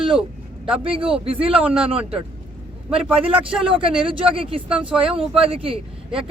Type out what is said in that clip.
Dubbing బిజీలో ఉన్నాను అంటాడు. మరి 10 లక్షలు ఒక నిరుద్యోగికి ఇస్తాం స్వయం ఉపాధికి.